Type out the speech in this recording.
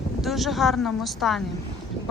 В дуже гарному стані.